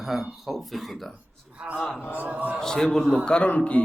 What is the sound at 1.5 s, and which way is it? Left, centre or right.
A man's voice, right.